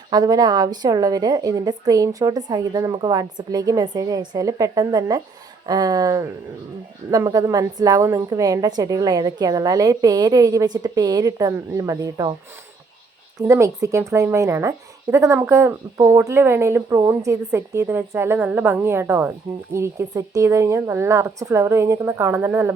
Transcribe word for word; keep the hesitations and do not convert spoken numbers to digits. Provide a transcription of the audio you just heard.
അതുപോലെ ആവശ്യമുള്ളവർ ഇതിന്റെ സ്ക്രീൻഷോട്ട് സഹിതം നമുക്ക് വാട്സപ്പിലേക്ക് മെസ്സേജ് അയച്ചാൽ പെട്ടെന്ന് തന്നെ നമുക്കത് മനസ്സിലാകും നിങ്ങൾക്ക് വേണ്ട ചെടികൾ ഏതൊക്കെയാണെന്നുള്ളത്. അല്ലെങ്കിൽ പേരെഴുതി വെച്ചിട്ട് പേരിട്ടാലും മതി കേട്ടോ. ഇത് മെക്സിക്കൻ ഫ്ലെയിം വൈനാണ്. ഇതൊക്കെ നമുക്ക് പോട്ടിൽ വേണേലും പ്രൂൺ ചെയ്ത് സെറ്റ് ചെയ്ത് വെച്ചാൽ നല്ല ഭംഗിയാട്ടോ. ഇരിക്കും. സെറ്റ് ചെയ്ത് കഴിഞ്ഞാൽ നല്ല അറച്ച് ഫ്ലവർ കഴിഞ്ഞ് നിൽക്കുന്ന കാണാൻ തന്നെ നല്ല.